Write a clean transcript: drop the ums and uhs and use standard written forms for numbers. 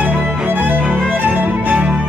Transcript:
(no speech)